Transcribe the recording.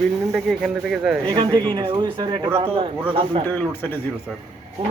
বিল্ডিংটা কি এখান থেকে যায়? এখান থেকেই না, ওই স্যার একটা ওরা তো দুইটার লোড সাইডে জিরো স্যার।